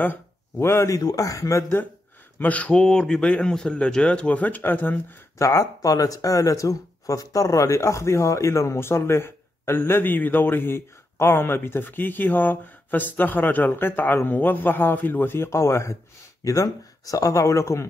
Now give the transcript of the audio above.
والد أحمد مشهور ببيع المثلجات، وفجأة تعطلت آلته فاضطر لأخذها إلى المصلح الذي بدوره قام بتفكيكها فاستخرج القطعة الموضحة في الوثيقة 1. إذن سأضع لكم.